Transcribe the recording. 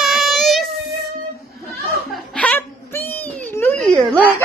Happy New Year. Look.